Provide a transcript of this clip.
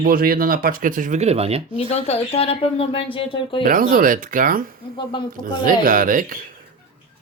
Było, że jedna na paczkę coś wygrywa, nie? Nie, no to na pewno będzie tylko jedna. Bransoletka, No bo mamy po kolei. zegarek.